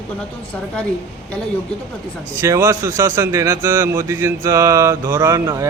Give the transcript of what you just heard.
दृष्टिकोनातून सरकारही त्याला योग्य तो प्रतिसाद देतं. सेवा सुशासन देण्याचं मोदीजींचं धोरण.